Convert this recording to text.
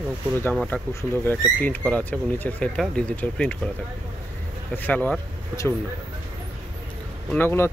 এবং পুরো জামাটা খুব সুন্দর করে একটা প্রিন্ট করা আছে এবং নিচের সাইডটা ডিজিটাল প্রিন্ট করা থাকবে। সালোয়ার হচ্ছে ওড়না, ওড়নাগুলো।